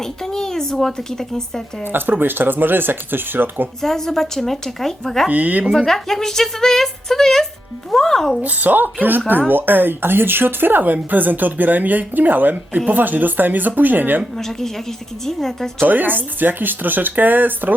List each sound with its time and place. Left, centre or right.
0.0 s a woman's voice: centre
1.8 s speech: right
3.8 s a woman's voice: centre
5.3 s a woman's voice: right
5.7 s a woman's voice: centre
8.4 s speech: right
14.3 s a woman's voice: centre
15.8 s speech: right